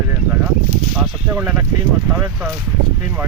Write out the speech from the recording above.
ಇದೆ ಅಂದಾಗ ಆ ಸಸ್ಯಗಳನ್ನೆಲ್ಲ ಕ್ಲೀನ್ ಮಾಡಿ, ತಾವೇ ಕ್ಲೀನ್ ಮಾಡಿ.